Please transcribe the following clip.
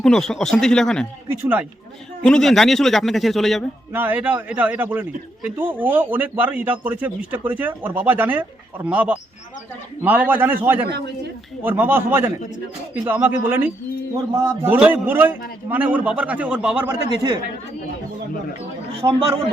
কোনো অশান্তি ছিল এখানে? কিছু নাই। কোনোদিন জানিয়েছিল যে আপনার কাছে চলে যাবে? না, এটা বলেনি, কিন্তু ও অনেকবার এটা করেছে, মিস্টেক করেছে। ওর বাবা জানে, ওর মা বাবা জানে, সবাই জানে, ওর মা বাবা সবাই জানে, কিন্তু আমাকে বলেনি। বড়ই বড়ই মানে ওর বাবার কাছে, ওর বাবার বাড়িতে গেছে সোমবার ওর।